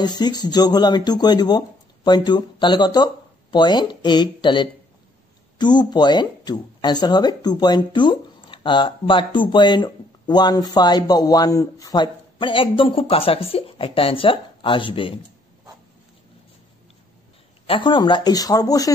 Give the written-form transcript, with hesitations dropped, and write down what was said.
6 যোগ হলো আমি 2 করে দিব, 0.2, তাহলে কত? 0.8, তাহলে 2.2। অ্যান্সার হবে 2.2 বা 2.15 বা 15, মানে একদম খুব কাছাকাছি একটা অ্যান্সার আসবে। এখন আমরা এই সর্বশেষ